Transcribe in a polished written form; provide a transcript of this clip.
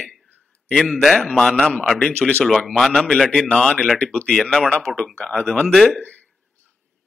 இந்த மனம் அப்படின்னு சொல்லி சொல்லுவாங்க. மனம் இல்லாட்டி நான் இல்லாட்டி புத்தி என்ன வேணா போட்டுக்கோங்க. அது வந்து